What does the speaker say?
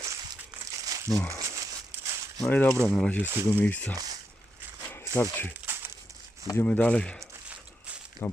No. No i dobra, na razie z tego miejsca starczy. Idziemy dalej. Tam.